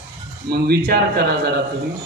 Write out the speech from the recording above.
मग विचार करा जरा तुम्ही.